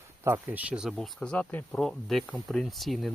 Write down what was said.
Так, я ще забув сказати про декомпресійний.